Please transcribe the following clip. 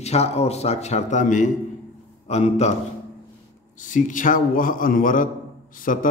शिक्षा और साक्षरता में अंतर। शिक्षा वह अनवरत सतत।